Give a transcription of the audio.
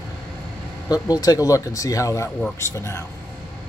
But we'll take a look and see how that works for now.